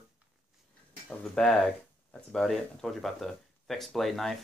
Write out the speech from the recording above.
Of the bag. That's about it. I told you about the fixed blade knife.